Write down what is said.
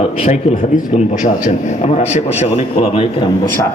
শাইখুল হাদিসগণ বসা আছেন, আমার আশেপাশে অনেক ওলামায়ে কেরাম বসা।